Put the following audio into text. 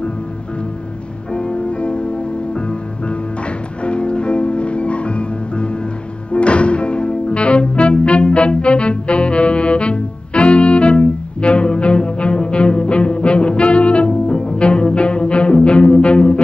(no speech)